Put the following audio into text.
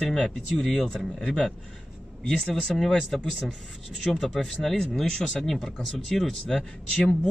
3, 5 риэлторами. Ребят, если вы сомневаетесь, допустим, в чем-то профессионализме, ну еще с одним проконсультируйтесь, да, чем